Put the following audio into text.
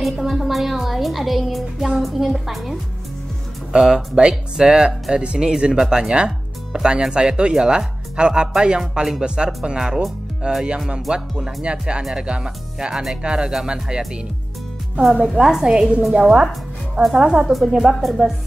Dari teman-teman yang lain ada yang ingin bertanya? Baik, saya di sini izin bertanya. Pertanyaan saya itu ialah, hal apa yang paling besar pengaruh yang membuat punahnya keanekaragaman hayati ini? Baiklah, saya izin menjawab. Salah satu penyebab